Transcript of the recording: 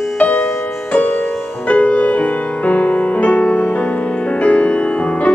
(no speech)